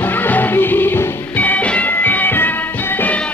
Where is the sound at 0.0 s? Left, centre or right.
Left.